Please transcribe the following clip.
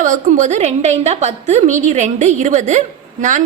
வகுக்கும்போது 2 5 10, மீதி 2 20. 4.